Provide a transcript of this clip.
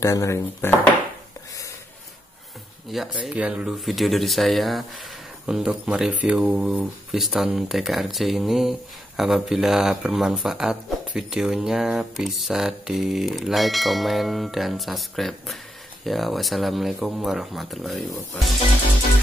Dan ring ban. Ya, sekian dulu video dari saya untuk mereview piston TKRJ ini. Apabila bermanfaat videonya, bisa di like, komen, dan subscribe. Ya, wassalamualaikum warahmatullahi wabarakatuh.